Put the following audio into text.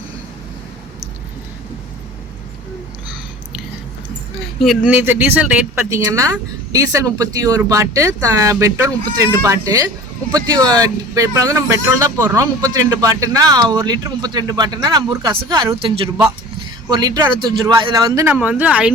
இங்கே நேற்று diesel rate பார்த்தீங்கன்னா டீசல் 31 பாட்டு, பெட்ரோல் 32 பாட்டு. இப்போ வந்து நம்ம பெட்ரோல் தான் போடுறோம். 32 பாட்டுன்னா ஒரு லிட்டர் 32 பாட்டுன்னா நம்ம ஊர் காசுக்கு 65 ரூபா. ஒரு லிட்டர் 65 ரூபா. இதில் வந்து நம்ம வந்து